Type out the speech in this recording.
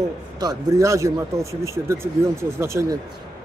Tak, w Rijadzie ma to oczywiście decydujące znaczenie.